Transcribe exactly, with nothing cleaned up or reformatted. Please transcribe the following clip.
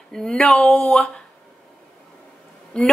No, no.